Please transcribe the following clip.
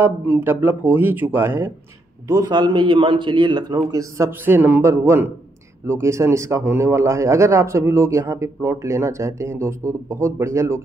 Develop हो ही चुका है। 2 साल में ये मान चलिए लखनऊ के सबसे नंबर 1 लोकेशन इसका होने वाला है। अगर आप सभी लोग यहाँ पे प्लॉट लेना चाहते हैं दोस्तों तो बहुत बढ़िया।